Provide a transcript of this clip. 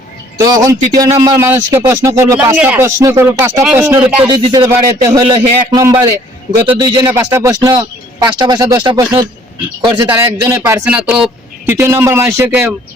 তো এখন তৃতীয় নাম্বার মানুষকে প্রশ্ন করবো, পাঁচটা প্রশ্ন করবো, পাঁচটা প্রশ্নের উত্তর যদি দিতে পারে তে হলো হে এক নম্বরে। গত দুইজনে পাঁচটা প্রশ্ন, পাঁচটা পাঁচটা 10টা প্রশ্ন করছে, তারা একজনে পারছে না। তো তৃতীয় নম্বর মানুষকে।